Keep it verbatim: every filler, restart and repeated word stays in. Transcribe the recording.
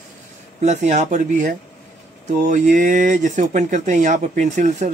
Plus यहाँ पर भी है। तो ये जैसे ओपन करते हैं यहाँ पर पेंसिल।